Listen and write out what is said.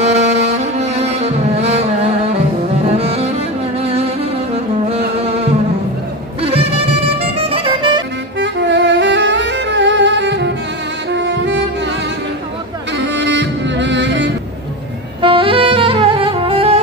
(no speech)